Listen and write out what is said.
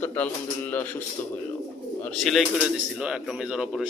আলহামদুলিল্লাহ সুস্থ হইল। আর সেলাই করে দিছিল একটা মেজর অপারেশন।